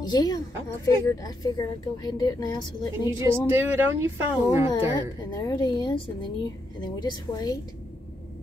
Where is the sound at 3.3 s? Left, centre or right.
Centre.